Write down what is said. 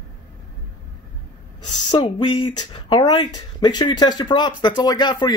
Sweet. All right, make sure you test your props. That's all I got for you.